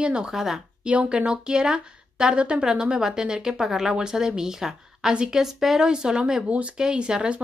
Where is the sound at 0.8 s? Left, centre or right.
Right.